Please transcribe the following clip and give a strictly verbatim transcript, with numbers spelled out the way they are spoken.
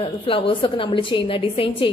Flowers ഒക്കെ നമ്മൾ ചെയ്യുന്ന ഡിസൈൻ ചെയ്യുന്ന.